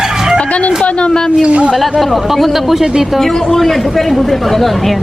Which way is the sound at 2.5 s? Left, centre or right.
Centre.